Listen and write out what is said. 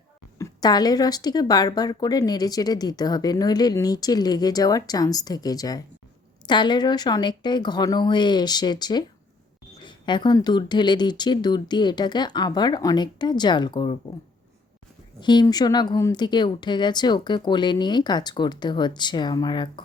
তালের রসটিকে বারবার করে নেড়ে চেড়ে দিতে হবে, নইলে নিচে লেগে যাওয়ার চান্স থেকে যায়। তালের রস অনেকটাই ঘন হয়ে এসেছে। এখন দুধ ঢেলে দিচ্ছি। দুধ দিয়ে এটাকে আবার অনেকটা জাল করব। হিমসোনা ঘুম থেকে উঠে গেছে, ওকে কোলে নিয়েই কাজ করতে হচ্ছে আমার এখন।